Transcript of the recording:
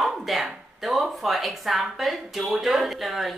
Them. Though, for example, dodo.